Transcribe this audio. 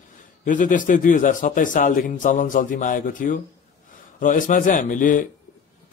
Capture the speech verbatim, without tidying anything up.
यो चाहिँ त्यस्तै दुई हजार सत्ताइस सालदेखि चलन चल्तीमा आएको थियो र यसमा चाहिँ हामीले।